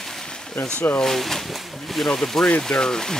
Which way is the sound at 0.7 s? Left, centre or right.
Centre.